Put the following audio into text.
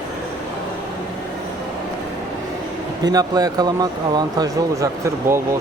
Pinap'la yakalamak avantajlı olacaktır. Bol bol.